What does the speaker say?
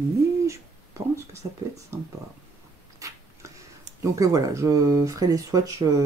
Mais je pense que ça peut être sympa. Donc voilà, je ferai les swatchs.